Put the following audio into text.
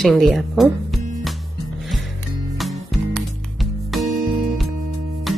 The apple.